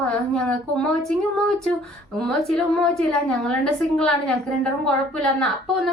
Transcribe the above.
ഞങ്ങൾക്ക് ഉമ്മ വെച്ചെങ്കിൽ ഉമ്മ വെച്ചു, ഉമ്മ വെച്ചില്ല ഉമ്മ വെച്ചില്ല, ഞങ്ങൾ രണ്ട് സിംഗിളാണ്, ഞങ്ങൾക്ക് രണ്ടുപേരും കുഴപ്പമില്ല. എന്നാൽ അപ്പോൾ ഒന്ന്.